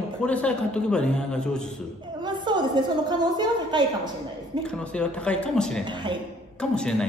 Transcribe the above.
これさえ買っとけば恋愛が成就する。まあそうですね、その可能性は高いかもしれないですね。可能性は高いかもしれない。はい。かもしれない。